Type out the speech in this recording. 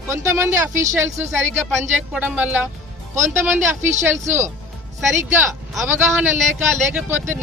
కొంతమంది అఫీషియల్స్ సరిగ్గా పనిచేయకపోవడం వల్ల, కొంతమంది అఫీషియల్స్ సరిగ్గా అవగాహన లేకపోతే.